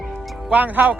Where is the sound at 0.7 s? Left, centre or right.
Right.